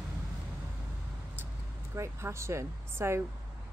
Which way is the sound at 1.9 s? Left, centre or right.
Right.